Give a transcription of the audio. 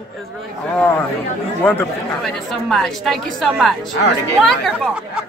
It was really good. Oh, wonderful. Enjoyed it so much. Thank you so much. It was wonderful.